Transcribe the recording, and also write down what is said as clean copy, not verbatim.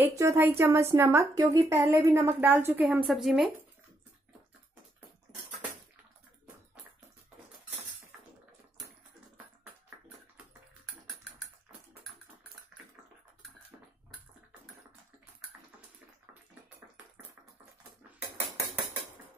1/4 चम्मच नमक, क्योंकि पहले भी नमक डाल चुके हम सब्जी में।